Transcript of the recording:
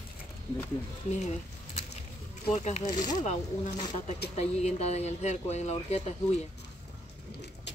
¿De quién? Mire, por casualidad va una matata que está allí guindada en el cerco, en la horqueta suya.